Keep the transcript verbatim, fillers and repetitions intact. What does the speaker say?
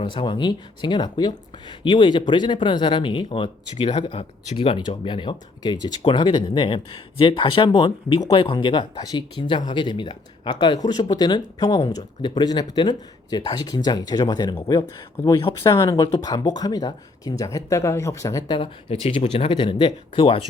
상황이 생겨났고요. 이후에 이제 브레즈네프라는 사람이 어, 즉위를 하게, 아, 즉위가 아니죠. 미안해요. 이렇게 이제 집권을 하게 됐는데 이제 다시 한번 미국과의 관계가 다시 긴장하게 됩니다. 아까 흐루쇼프 때는 평화공존, 근데 브레즈네프 때는 이제 다시 긴장이 재점화되는 거고요. 그리고 뭐 협상하는 걸 또 반복합니다. 긴장했다가 협상했다가 지지부진하게 되는데 그 와중.